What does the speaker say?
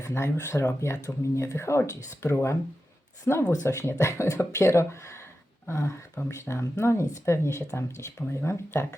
Już robię, a tu mi nie wychodzi. Sprułam. Znowu coś nie tak. Dopiero ach, pomyślałam, no nic, pewnie się tam gdzieś pomyliłam. I tak.